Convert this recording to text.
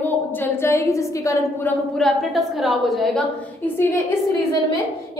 वो जल जाएगी, जिसके कारण पूरा का पूरा एपरेटस खराब हो जाएगा। इसीलिए इस रीजन में।